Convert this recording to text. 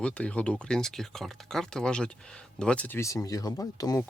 Його до українських карт. Карти важать 28 ГБ, тому